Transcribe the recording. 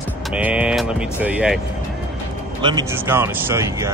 Man, let me tell you, hey, let me just go on and show you guys.